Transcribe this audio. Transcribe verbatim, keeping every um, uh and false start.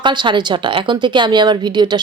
সকাল সাড়ে ছটা। এখন থেকে আমি আমার ভিডিওটা।